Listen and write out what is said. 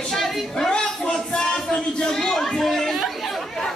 Rock water from Ijebu Ode.